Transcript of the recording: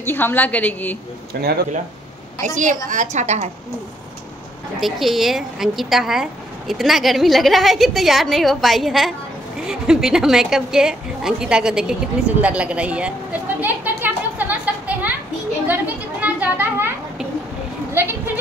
कि हमला करेगी। ऐसी अच्छा आता है। देखिए ये अंकिता है, इतना गर्मी लग रहा है कि तैयार नहीं हो पाई है बिना मेकअप के। अंकिता को देखिए कितनी सुंदर लग रही है। इसको देख करके आप लोग समझ सकते हैं गर्मी कितना ज्यादा है, लेकिन फिर।